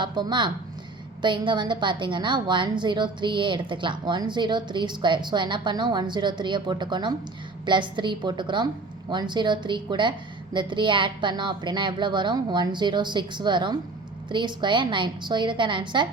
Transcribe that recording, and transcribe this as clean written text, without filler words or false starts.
பார்ப்போமா? இப்போ இங்கே வந்து பார்த்தீங்கன்னா 103ஏ எடுத்துக்கலாம். 103 square. So என்ன பண்ணோம்? 103யை போட்டுக்கணும், ப்ளஸ் 3 போட்டுக்கிறோம். 103 கூட இந்த 3 ஆட் பண்ணோம் அப்படின்னா எவ்வளோ வரும்? 106 வரும். 3 square 9. So இதுக்கான ஆன்சர்.